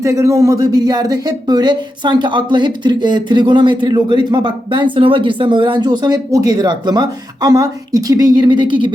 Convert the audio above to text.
İntegralin olmadığı bir yerde hep böyle sanki akla hep trigonometri, logaritma. Bak ben sınava girsem, öğrenci olsam hep o gelir aklıma. Ama 2020'deki gibi.